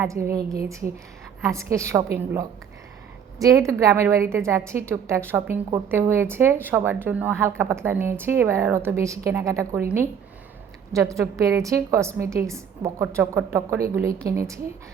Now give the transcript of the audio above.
হাজির হয়ে গিয়েছি আজকের শপিং ব্লগ। যেহেতু গ্রামের বাড়িতে যাচ্ছি, টুকটাক শপিং করতে হয়েছে, সবার জন্য হালকা পাতলা নিয়েছি। এবার আর অত বেশি কেনাকাটা করিনি, যতটুকু পেরেছি কসমেটিক্স, বকর চক্কর টক্কর এগুলোই কিনেছি।